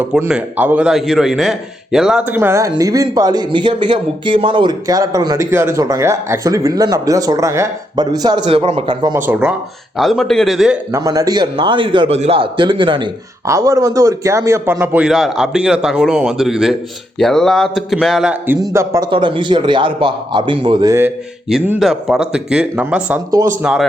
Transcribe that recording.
பொண்ணு, அவங்க தான் ஹீரோயின். எல்லாத்துக்கும் மேலே நிவின் பாலி மிக மிக முக்கியமான ஒரு கேரக்டர் நடிக்கிறாருன்னு சொல்கிறாங்க. ஆக்சுவலி வில்லன் அப்படி தான் சொல்கிறாங்க. பட் விசாரிச்சதுக்கப்புறம் நம்ம கன்ஃபார்மாக சொல்கிறோம். அது மட்டும் கிடையாது, நம்ம நடிகர் நானி இருக்கார் பார்த்தீங்களா, தெலுங்கு நானி, அவர் வந்து ஒரு கேமியோ பண்ண போகிறார் அப்படிங்கிற தகவலும் வந்திருக்குது. எல்லாத்துக்கும் மேலே இந்த படத்தோட மியூசிக் டைரக்டர் யாருப்பா அப்படிங்கும்போது இந்த படத்துக்கு நம்ம சந்தோஷ் நாராயண்.